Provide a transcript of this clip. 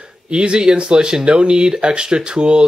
Easy installation, no need extra tools.